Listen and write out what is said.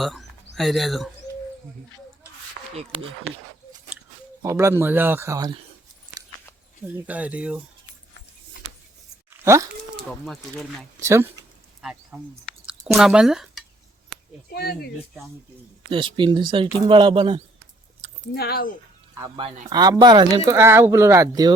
આવી રહ્યા છો. એક બે. ઓબલા જ મજા આવે ખાવાની. પછી કાંઈ રહ્યું? હા. ગમમાં સુગરમાં. છે. આઠમ. કોણ આ બાંધે? Hindustani team. SP Hindustani team વાળા બને. આબાના. આ બાર છે, આ પેલો રાધ્યો.